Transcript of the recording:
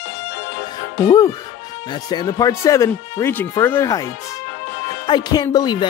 Woo! That's the end of part 7, reaching further heights. I can't believe that.